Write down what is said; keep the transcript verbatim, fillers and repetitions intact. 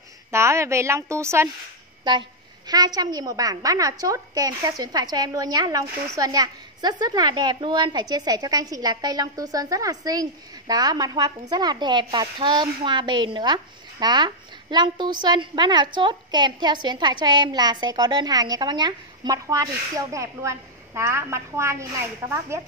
Đó, về Long Tu Xuân. Đây, hai trăm nghìn một bảng, bác nào chốt kèm theo số điện thoại cho em luôn nhá. Long Tu Xuân nha. Rất rất là đẹp luôn, phải chia sẻ cho các anh chị là cây Long Tu Xuân rất là xinh. Đó, mặt hoa cũng rất là đẹp và thơm, hoa bền nữa. Đó, Long Tu Xuân, bác nào chốt kèm theo số điện thoại cho em là sẽ có đơn hàng nha các bác nhá. Mặt hoa thì siêu đẹp luôn. Đó, mặt hoa như này thì các bác biết.